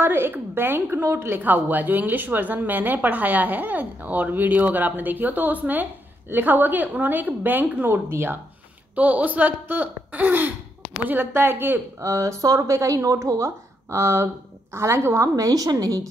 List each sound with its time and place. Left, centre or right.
0.0 s a woman's voice: right
1.4 s a woman's voice: right
8.1 s a woman's voice: right
8.9 s a woman's voice: right
12.0 s speech: right
15.3 s a woman's voice: right